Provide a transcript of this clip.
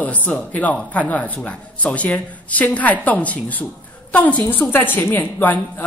色可以让我判断得出来。首先，先看动情素，动情素在前面。